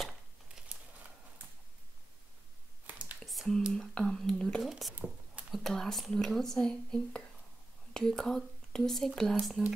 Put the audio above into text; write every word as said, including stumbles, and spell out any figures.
Some um, noodles or glass noodles, I think. Do you call? Do you say glass noodles?